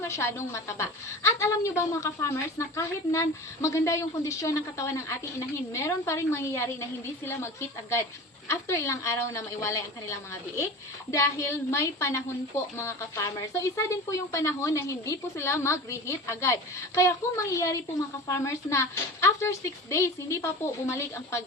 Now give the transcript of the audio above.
Masyadong mataba. At alam nyo ba, mga ka-farmers, na kahit na maganda yung kondisyon ng katawan ng ating inahin, meron pa rin mangyayari na hindi sila mag-heat agad after ilang araw na maiwalay ang kanilang mga biik dahil may panahon po, mga ka-farmers. So isa din po yung panahon na hindi po sila mag-reheat agad. Kaya kung mangyayari po, mga ka-farmers, na after 6 days hindi pa po bumalik ang pag